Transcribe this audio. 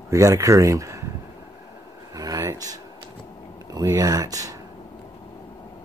We got a Kareem. All right. We got.